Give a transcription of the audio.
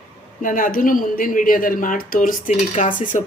ನಾನು ಅದನ್ನು ಮುಂದಿನ ವಿಡಿಯೋದಲ್ಲಿ ಮಾಡಿ ತೋರಿಸ್ತೀನಿ ಕಾಸಿ ಸೊಪ್ಪು.